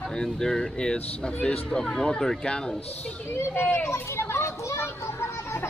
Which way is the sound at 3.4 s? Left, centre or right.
Left.